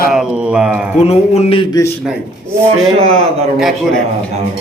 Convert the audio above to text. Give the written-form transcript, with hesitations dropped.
কোনো 19-20 নাই। অসাধারণ, Accurate। অসাধারণ।